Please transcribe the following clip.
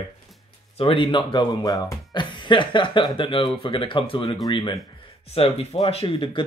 It's already not going well. I don't know if we're gonna come to an agreement. So before I show you the good